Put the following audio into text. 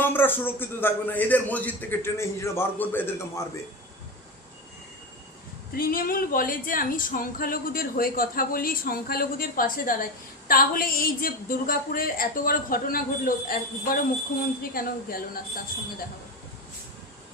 আমরা সুরক্ষিত থাকবে না, এদের মসজিদ থেকে টেনে হিঁচড়ে বার করবে, এদেরকে মারবে। তৃণমূল বলে যে আমি সংখ্যালঘুদের হয়ে কথা বলি, সংখ্যালঘুদের পাশে দাঁড়াই, তাহলে এই যে দুর্গাপুরের এত বড় ঘটনা ঘটলো, একবারও মুখ্যমন্ত্রী কেন গেল না তার সঙ্গে দেখা করতে?